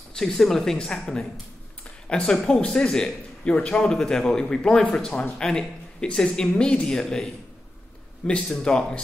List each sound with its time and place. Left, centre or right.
0.1 s a man's voice: centre
8.3 s a man's voice: centre